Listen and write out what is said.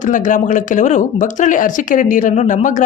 ಗ್ರಾಮಗಳ ಕೆಲವರು ಭಕ್ತರಳ್ಳಿ ಅರಸೀಕೆರೆ ನೀರನ್ನು ನಮ್ಮ ಗ್ರಾಮ.